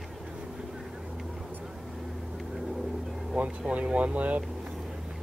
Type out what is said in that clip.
121 lab.